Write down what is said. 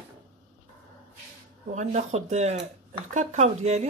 وغناخد الكاكاو ديالي.